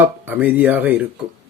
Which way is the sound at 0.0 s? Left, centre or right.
Centre.